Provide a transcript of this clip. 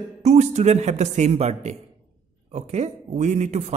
Two students have the same birthday. Okay, we need to